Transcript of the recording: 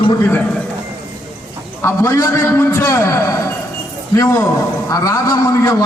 ಬಿಟ್ಟಿದೆ. ಆ ಬೈಯೋದಕ್ಕೆ ಮುಂಚೆ ನೀವು ಆ ರಾಧಮ್ಮನಿಗೆ.